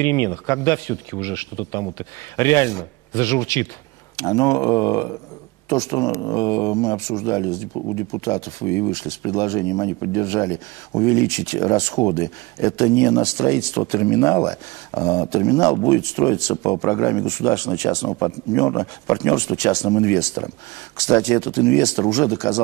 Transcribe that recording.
Переменах? Когда все-таки уже что-то там вот реально зажурчит? То, что мы обсуждали у депутатов и вышли с предложением, они поддержали увеличить расходы, это не на строительство терминала. Терминал будет строиться по программе государственного частного партнерства частным инвестором. Кстати, этот инвестор уже доказал.